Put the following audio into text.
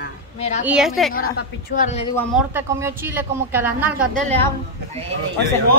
Mira, y este ignora papichuar, le digo, amor, te comió chile, como que a las nalgas de le hablo. O sea,